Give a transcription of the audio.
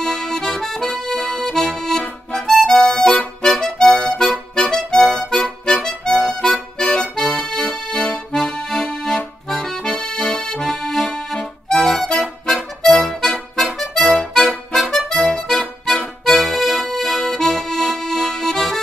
(no speech)